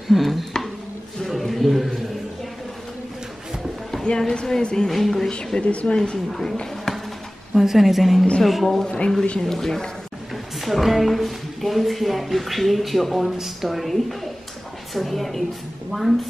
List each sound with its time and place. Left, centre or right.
0.1 s a woman's voice: centre
1.4 s a sound: centre
4.3 s speech: centre
4.8 s speech: centre
5.3 s speech: left
6.6 s a sound: centre
7.5 s a woman's voice: centre
8.8 s speech: left
9.4 s speech: centre
10.3 s a woman's voice: centre